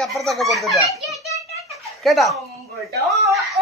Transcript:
അപ്പുറത്തൊക്കെ കൊടുത്തിട്ടാ കേട്ടാ.